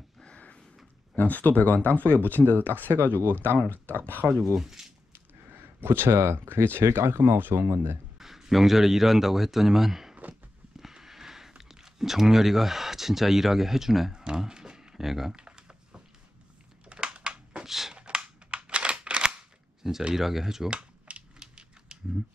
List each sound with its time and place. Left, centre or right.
1.1 s speech: left
2.5 s speech: right
3.7 s speech: left
4.6 s speech: centre
5.8 s speech: right
8.2 s speech: centre
10.8 s a sound: centre
14.1 s computer keyboard: centre
15.3 s typing: right
16.9 s crushing: right
17.6 s a sound: centre
17.9 s scissors: right
19.8 s speech: centre
21.4 s typewriter: right